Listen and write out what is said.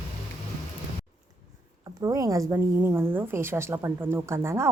அப்புறம் எங்கள் husband evening வந்ததும் ஃபேஸ் வாஷ்லாம் பண்ணிட்டு வந்து உட்காந்தாங்க.